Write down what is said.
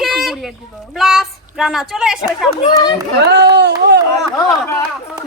Plus Rana, চলে এসো সামনে।